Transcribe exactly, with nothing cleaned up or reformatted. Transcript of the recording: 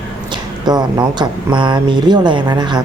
ก็น้องกลับมามีเรี่ยวแรงแล้วนะครับ